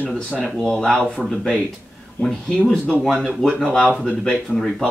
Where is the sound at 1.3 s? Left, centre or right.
Centre.